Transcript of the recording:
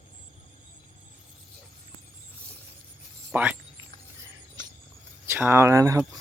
ไป เช้าแล้วนะครับ